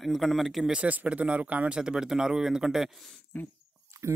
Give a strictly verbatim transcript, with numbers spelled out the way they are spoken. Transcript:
ఎందుకంటే మనకి మెసేజ్ పెడుతున్నారు, కామెంట్స్ అయితే పెడుతున్నారు. ఎందుకంటే.